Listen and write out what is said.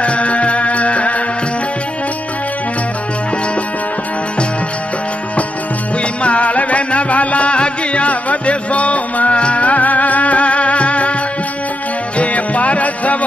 कोई मालवे न वाला गया वदेशों में, ए पारस।